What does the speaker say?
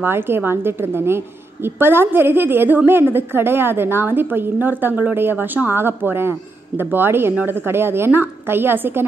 வாழ்க்கையை வாழ்ந்துட்டு இருந்தேனே, இப்போதான் தெரியுது இது எதுவுமே என்னது கிடையாது. நான் வந்து இப்போ இன்னொருத்தங்களுடைய வசம் ஆக போகிறேன், இந்த பாடி என்னோடது கிடையாது. ஏன்னா கையை அசைக்க.